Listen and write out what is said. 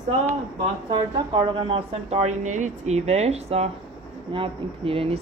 Սա բացարձակ կարող եմ ասեմ տարիներից ի վեր, սա մի հատ ինքն իրենից։